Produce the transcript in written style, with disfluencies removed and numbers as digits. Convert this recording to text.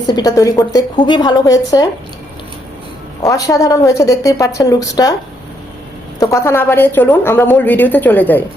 রেসিপিটা তৈরি করতে খুবই ভালো হয়েছে, অসাধারণ হয়েছে, দেখতেই পাচ্ছেন লুকসটা। তো কথা না বাড়িয়ে চলুন আমরা মূল ভিডিওতে চলে যাই।